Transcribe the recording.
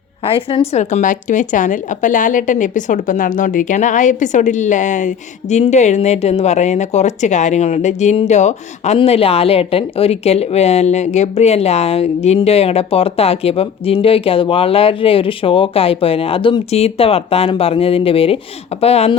Hi friends, welcome back to my channel. അപ്പോൾ ലാലേട്ടന്റെ episode ഇപ്പം നടന്നുകൊണ്ടിരിക്കുകയാണ്. ആ എപ്പിസോഡിൽ ജിൻഡോ എഴുന്നേറ്റ് എന്ന് പറയുന്ന കുറച്ച് കാര്യങ്ങളുണ്ട്. ജിൻഡോ അന്ന് ലാലേട്ടൻ ഒരിക്കൽ ഗബ്രിയൽ ജിന്റോയെ കൂടെ പുറത്താക്കിയപ്പം ജിന്റോയ്ക്ക് അത് വളരെ ഒരു ഷോക്കായി പോയത്, അതും ചീത്ത വർത്താനം പറഞ്ഞതിന്റെ പേര്. അപ്പോൾ അന്ന്